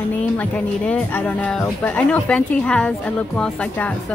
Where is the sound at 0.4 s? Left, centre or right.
Centre.